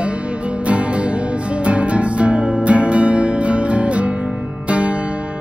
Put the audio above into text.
Even in the hills of the sun.